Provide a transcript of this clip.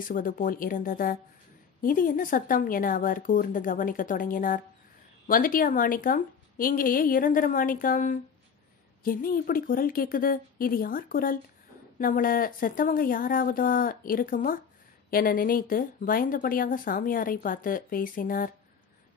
பேசுவது போல் இருந்தது. இது என்ன சத்தம் என அவர் கூர்ந்து கவனிக்க தொடங்கினார். வந்துட்டியா மாணிக்கம்? இங்கேயே இருந்துரு மாணிக்கம். என்ன இப்படி குரல் கேக்குது? இது யார் குரல்? நம்மள செத்தவங்க யாராவதா இருக்குமா என நினைத்து பயந்தபடியாக சாமியாரை பார்த்து பேசினார்.